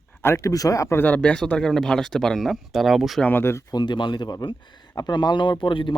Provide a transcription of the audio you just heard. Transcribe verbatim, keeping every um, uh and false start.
আরেকটি বিষয়, আপনারা যারা ব্যস্ততার কারণে ভাট আসতে পারেন না, তারা অবশ্যই আমাদের ফোন দিয়ে মাল নিতে পারবেন। আপনারা মাল নেওয়ার পরে যদি